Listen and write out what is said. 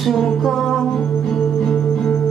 想讲。